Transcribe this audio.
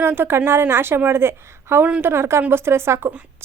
ಅಂತೂ ಕಣ್ಣಾರೆ ನಾಶ ಮಾಡಿದೆ, ಅವಳಂತೂ ನರಕ ಅನುಭವಿಸಿದ್ರೆ ಸಾಕು.